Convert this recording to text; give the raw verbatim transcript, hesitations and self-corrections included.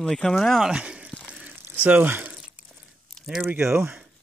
Coming out. So there we go.